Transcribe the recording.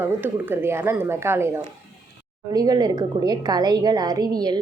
வகுத்து கொடுக்குறது யாருன்னா இந்த மெக்காலே தான். மொழிகளில் இருக்கக்கூடிய கலைகள், அறிவியல்.